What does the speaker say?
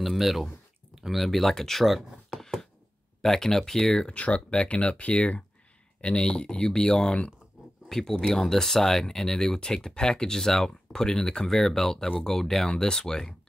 In the middle. I'm going to be like a truck backing up here, a truck backing up here, and then you be on, people be on this side, and then they would take the packages out, put it in the conveyor belt that will go down this way.